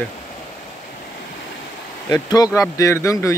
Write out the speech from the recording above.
एथ'ग्राब देरदों दै।